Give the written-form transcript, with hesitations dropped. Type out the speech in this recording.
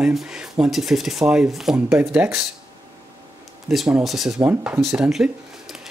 1 to 55 on both decks. This one also says 1, incidentally.